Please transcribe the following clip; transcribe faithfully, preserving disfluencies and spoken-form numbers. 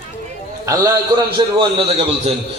আল্লাহ কোরআন শরীফ অন্য জায়গায় বলছেন।